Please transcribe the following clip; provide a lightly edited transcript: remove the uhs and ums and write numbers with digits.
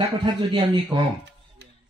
এটা কথাত যদি আমি কওঁ।